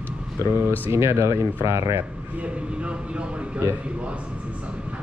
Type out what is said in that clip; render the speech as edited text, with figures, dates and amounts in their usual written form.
Terus ini adalah infrared. Yeah.